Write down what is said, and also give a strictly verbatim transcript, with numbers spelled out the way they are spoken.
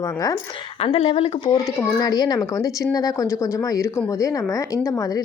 அந்த லெவலுக்கு போகிறதுக்கு முன்னாடியே நமக்கு வந்து சின்னதாக கொஞ்சம் கொஞ்சமாக இருக்கும்போதே நம்ம இந்த மாதிரி.